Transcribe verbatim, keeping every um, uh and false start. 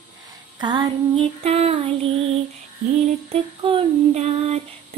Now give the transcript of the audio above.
காருண்யத்தாலே இழுத்து கொண்டார்.